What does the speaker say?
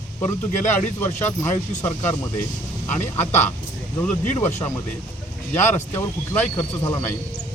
परंतु गेल्या 2.5 वर्षात महायुती सरकारमध्ये आणि आता जवळजवळ 1.5 वर्षामध्ये या रस्त्यावर कुठलाही खर्च झाला नाही.